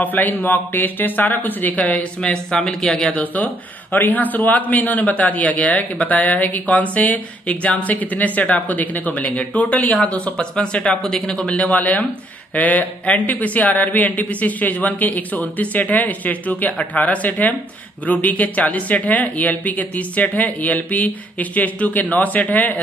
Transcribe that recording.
Offline mock test है, सारा कुछ देखा है इसमें शामिल किया गया दोस्तों। और यहाँ शुरुआत में इन्होंने बता दिया गया है कि बताया है कि कौन से एग्जाम से कितने सेट आपको देखने को मिलेंगे। टोटल यहाँ 255 सेट आपको देखने को मिलने वाले हैं। NTPC RRB NTPC stage 1 के 129 सेट है, स्टेज 2 के 18 सेट है, ग्रुप डी के 40 सेट है, ईएलपी के 30 सेट है, ईएलपी स्टेज 2 के 9 सेट है,